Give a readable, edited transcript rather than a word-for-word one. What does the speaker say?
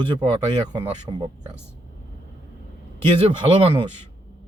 খুঁজে পাওয়াটাই এখন অসম্ভব কাজ। কে যে ভালো মানুষ।